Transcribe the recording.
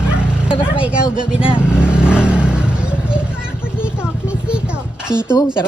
Labas pa ikaw, gabi na. Dito ako dito. May dito. Sito, sarap.